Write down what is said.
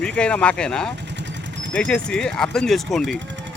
మీకైనా మాకైనా దయచేసి అర్థం చేసుకోండి.